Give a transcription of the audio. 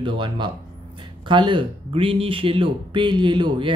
The 1 mark. Color, greenish yellow, pale yellow.